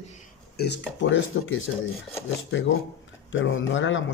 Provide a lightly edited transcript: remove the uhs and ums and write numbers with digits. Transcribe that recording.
Es por esto que se despegó, pero no era la